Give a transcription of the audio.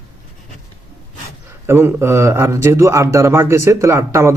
এবং আর যেহেতু 8 দ্বারা ভাগ গেছে, তাহলে 8টা আমাদের।